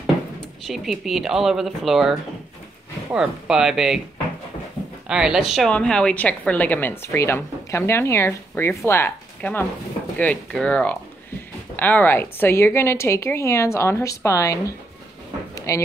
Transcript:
She pee-peed all over the floor. Poor baby. All right, let's show them how we check for ligaments, Freedom. Come down here where you're flat. Come on. Good girl. All right, so you're going to take your hands on her spine and